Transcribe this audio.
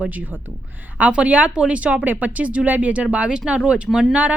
નીપજ્યું હતું. આ ફરિયાદ પોલીસ ચોપડે 25 જુલાઈ 2022ના રોજ મરનારા.